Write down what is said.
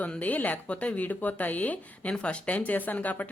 ఉంది, లేకపోతే విడిపోతాయి. నేను ఫస్ట్ టైం చేశాను కాబట్టి.